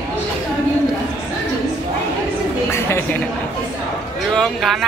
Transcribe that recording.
शिवम खाना।